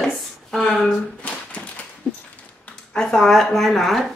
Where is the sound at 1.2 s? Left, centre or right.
Left.